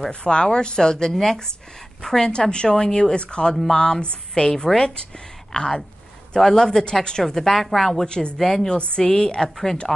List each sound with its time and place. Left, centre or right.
0.1 s speech: left
7.3 s a woman's voice: centre
8.0 s speech: left
9.9 s speech: centre